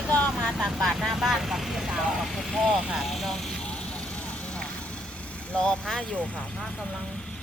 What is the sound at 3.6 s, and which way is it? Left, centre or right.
Vehicle, left.